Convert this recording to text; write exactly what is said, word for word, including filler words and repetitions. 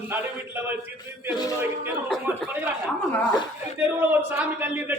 நடு வீட்டுல வச்சு தெருவுல வைக்க தெருவுல வச்சு படுக்கிறாங்க. ஆமாங்க. தெருவுல ஒரு சாமி கல்லி.